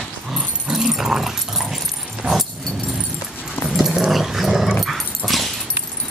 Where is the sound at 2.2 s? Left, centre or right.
Right.